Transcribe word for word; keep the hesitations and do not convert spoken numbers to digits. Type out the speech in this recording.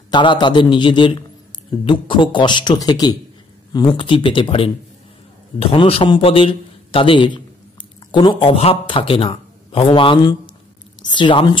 তারা তাদের নিজেদের দুঃখ কষ্ট থেকে মুক্তি পেতে পারেন। ধনসম্পদের তাদের কোনো অভাব থাকে না। ভগবান শ্রীরাম।